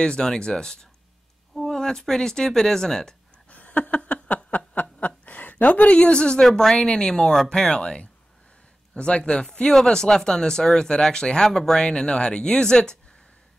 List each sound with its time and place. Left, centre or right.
0.0 s speech: left
1.5 s a sound: centre
1.8 s speech: centre
3.4 s a sound: left
5.7 s speech: left
6.6 s speech: centre